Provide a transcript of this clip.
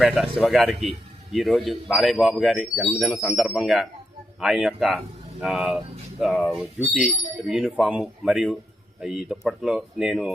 పేట శివగారికి ఈరోజు బాలయ్య బాబు గారి జన్మదినం సందర్భంగా ఆయన యొక్క డ్యూటీ యూనిఫాము మరియు ఈ దుప్పట్లో నేను.